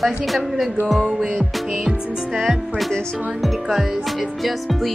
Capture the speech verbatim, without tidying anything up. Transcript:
I think I'm gonna go with paints instead for this one because it just bleeds.